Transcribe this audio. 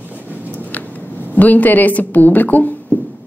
Do interesse público.